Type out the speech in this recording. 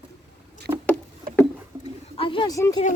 Arkadaşlar senin telefon.